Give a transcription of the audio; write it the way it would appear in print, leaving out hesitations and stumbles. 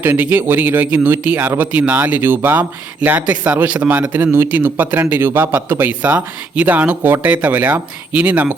20ക്ക് ഒരു കിലോയ്ക്ക് 164 രൂപ. ലാറ്റക്സ് 60 ശതമാനത്തിന് 132 രൂപ 10 പൈസ. ഇതാണ് കോട്ടയത്തെ വില. ഇനി നമുക്ക്